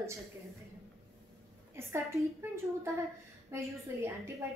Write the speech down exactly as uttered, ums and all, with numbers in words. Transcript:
Culture कहते हैं। इसका ट्रीटमेंट जो होता है वह यूजुअली एंटीबायोटिक।